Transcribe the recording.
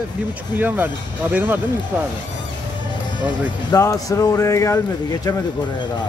1,5 milyon verdik. Haberin var değil mi Lütfü abi? Oradaki. Daha sıra oraya gelmedi. Geçemedik oraya daha.